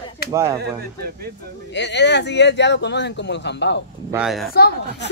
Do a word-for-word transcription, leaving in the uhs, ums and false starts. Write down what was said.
Vaya, pues. Es, es así es, ya lo conocen como el jambao. Vaya. Somos.